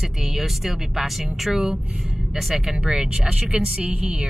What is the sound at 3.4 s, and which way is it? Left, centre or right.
Speech, right.